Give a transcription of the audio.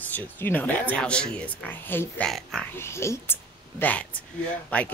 Just, you know, that's how she is. I hate that. I hate that. Like,